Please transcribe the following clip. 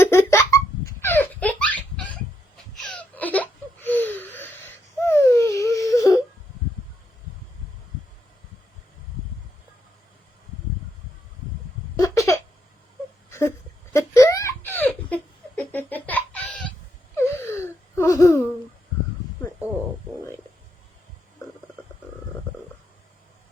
มันออกเลย